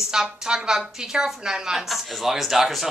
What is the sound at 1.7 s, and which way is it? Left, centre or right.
A woman's voice, centre.